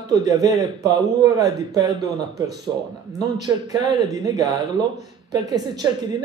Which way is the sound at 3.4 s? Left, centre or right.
Centre.